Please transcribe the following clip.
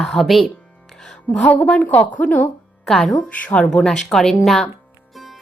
হবে। ভগবান কখনো কারো সর্বনাশ করেন না।